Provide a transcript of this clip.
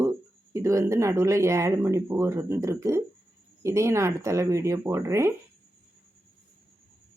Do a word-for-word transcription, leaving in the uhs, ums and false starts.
இது வந்து நடுவில் ஏழு மணி பூ இருந்திருக்கு. இதையும் நான் அடுத்தால வீடியோ போடுறேன்.